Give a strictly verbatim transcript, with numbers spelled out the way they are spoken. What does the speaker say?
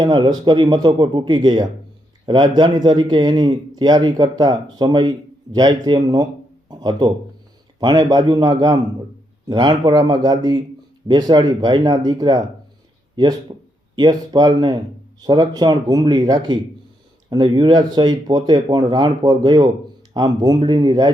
લશ્કરી મથકો તૂટી ગયા. રાજધાની તરીકે એની તૈયારી કરતાં સમય જાય તેમ ન હતો. ભાણે બાજુના ગામ રાણપરામાં ગાદી બેસાડી ભાઈના દીકરા યશ યશપાલને સંરક્ષણ ભૂંબલી રાખી અને યુવરાજ સહિત પોતે પણ રાણપર ગયો. આમ ભૂંબલીની રાજ.